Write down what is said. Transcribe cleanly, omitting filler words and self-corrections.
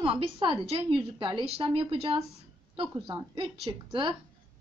Ama biz sadece yüzlüklerle işlem yapacağız. 9'dan 3 çıktı.